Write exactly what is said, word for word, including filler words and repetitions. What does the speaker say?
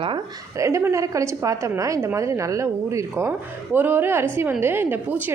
ரெண்டு மணி நேரம் கழித்து பார்த்தோம்னா இந்த மாதிரி நல்லா ஊறி இருக்கும். ஒரு ஒரு அரிசி வந்து இந்த பூச்சி.